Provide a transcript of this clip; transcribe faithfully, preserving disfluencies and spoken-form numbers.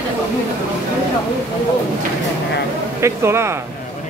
เอ็กโซล่า